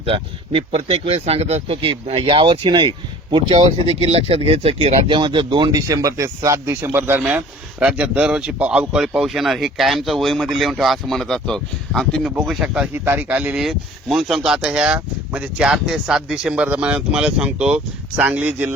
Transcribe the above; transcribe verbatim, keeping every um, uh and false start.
मी प्रत्येक वेळेस सांगत असतो की यावर्षी नाही, पुढच्या वर्षी देखील लक्षात घ्यायचं की राज्यामध्ये दोन डिसेंबर ते सात डिसेंबर दरम्यान राज्यात दरवर्षी पा- अवकाळी पाऊस येणार, हे कायमचं वहीमध्ये लिहून ठेवा असं म्हणत असतो. आणि तुम्ही बघू शकता ही तारीख आलेली आहे. म्हणून सांगतो आता ह्या म्हणजे चार ते सात डिसेंबर दरम्यान तुम्हाला सांगतो सांगली जिल्हा.